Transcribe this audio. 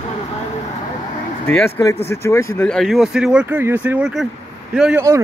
De-escalate the situation. Are you a city worker? You a city worker? You're your owner.